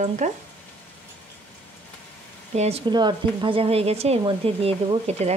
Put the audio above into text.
লঙ্কা। পেঁয়াজগুলো অর্ধেক ভাজা হয়ে গেছে, এর মধ্যে দিয়ে দেবো কেটে রাখা।